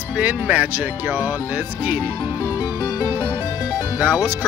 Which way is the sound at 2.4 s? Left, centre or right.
Left.